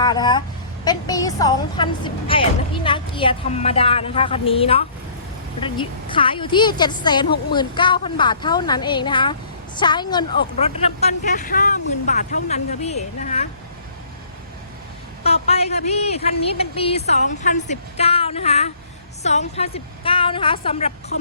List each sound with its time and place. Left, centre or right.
0.0 s a woman's voice: centre
15.2 s a woman's voice: centre